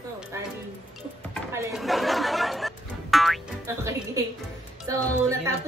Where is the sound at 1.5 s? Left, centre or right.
Centre.